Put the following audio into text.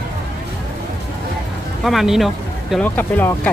ประมาณนี้เนอะเดี๋ยวเรากลับไปรอไก่